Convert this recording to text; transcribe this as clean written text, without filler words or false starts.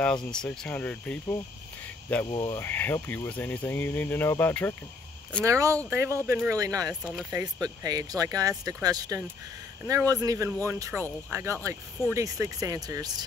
1,600 people that will help you with anything you need to know about trucking. And they've all been really nice on the Facebook page. Like, I asked a question and there wasn't even one troll. I got like 46 answers.